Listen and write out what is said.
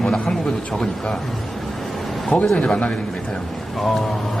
워낙 한국에도 적으니까 거기서 이제 만나게 된 게 메타 형이에요. 아.